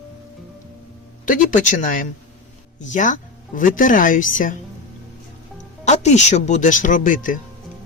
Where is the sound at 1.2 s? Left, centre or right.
Left.